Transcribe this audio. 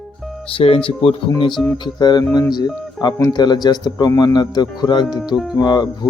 शेळ्यांचे पोट फुगण्याचे मुख्य कारण म्हणजे आपण त्याला जास्त प्रमाणात खुराक देतो किंवा.